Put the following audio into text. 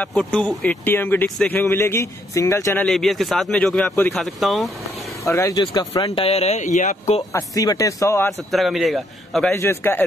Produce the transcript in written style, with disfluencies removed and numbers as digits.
आपको 280 mm की disc देखने को मिलेगी single channel ABS के साथ में, जो कि मैं आपको दिखा सकता हूँ। और गाइस जो इसका फ्रंट टायर है ये आपको 80/100 R17 का मिलेगा। और गाइस जो इसका